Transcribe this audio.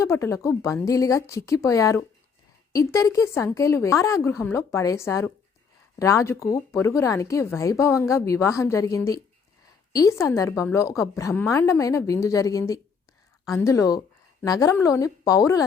భటులకు బందీలుగా చిక్కిపోయారు. ఇద్దరికీ సంకెళ్ళు కారాగృహంలో పడేశారు. రాజుకు పొరుగురానికి వైభవంగా వివాహం జరిగింది. ఈ సందర్భంలో ఒక బ్రహ్మాండమైన విందు జరిగింది. అందులో నగరంలోని పౌరుల